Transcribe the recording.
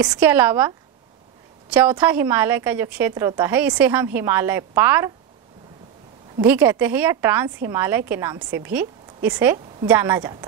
इसके अलावा चौथा हिमालय का जो क्षेत्र होता है इसे हम हिमालय पार भी कहते हैं या ट्रांस हिमालय के नाम से भी इसे जाना जाता।